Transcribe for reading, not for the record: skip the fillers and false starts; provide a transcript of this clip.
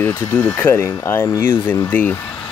To do the cutting, I am using the